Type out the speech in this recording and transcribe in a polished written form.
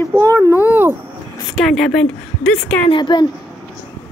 Oh no, this can't happen. This can't happen.